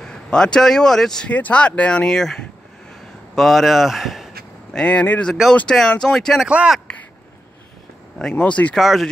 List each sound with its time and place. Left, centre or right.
0.0 s speech: centre
4.7 s speech: centre
5.3 s speech: centre
6.4 s speech: centre
8.2 s speech: centre
8.7 s speech: centre